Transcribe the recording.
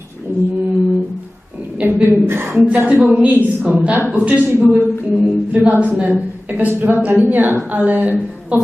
Jakby inicjatywą miejską, tak? Bo wcześniej były prywatne, jakaś prywatna linia, ale